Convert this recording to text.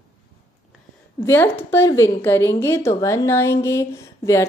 व्यर्थ पर विन करेंगे तो 1 आएंगे, व्यर्थ।